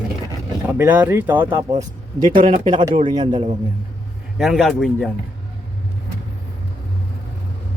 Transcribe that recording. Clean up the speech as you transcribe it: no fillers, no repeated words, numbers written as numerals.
Sa kabila rito, tapos dito rin ang pinakadulo niyan, dalawang yan. Yan ang gagawin dyan.